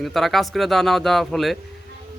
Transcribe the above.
কিন্তু তারা কাজ করে দেওয়া না দেওয়ার ফলে।